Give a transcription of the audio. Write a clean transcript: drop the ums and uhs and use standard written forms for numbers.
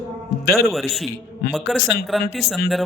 दरवर्षी मकर संक्रांती संदर्भात.